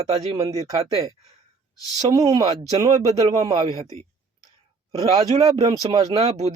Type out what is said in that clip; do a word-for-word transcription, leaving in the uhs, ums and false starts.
માતાજી મંદિર ખાતે સમૂહમાં જનોઈ બદલવામાં આવી હતી. રાજુલા બ્રહ્મ સમાજના.